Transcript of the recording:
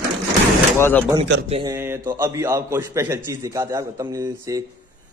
दरवाज़ा बंद करते हैं। तो अभी आपको स्पेशल चीज़ दिखाते हैं, आपको थंबनेल से।